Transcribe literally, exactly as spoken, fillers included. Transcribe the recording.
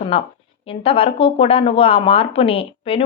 ఇంతవరకు కూడా నువ్వు ఆ మార్పుని పెను.